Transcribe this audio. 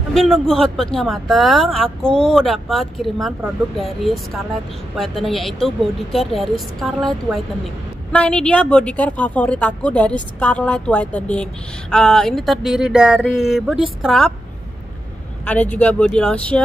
Sambil nunggu hotpotnya mateng, aku dapat kiriman produk dari Scarlett Whitening, yaitu body care dari Scarlett Whitening. Nah, ini dia body care favorit aku dari Scarlett Whitening. Ini terdiri dari body scrub, ada juga body lotion.